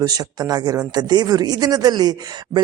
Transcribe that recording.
ಶಕ್ತನಾಗಿರುವಂಥ ದೇವರು ಈ ದಿನದಲ್ಲಿ.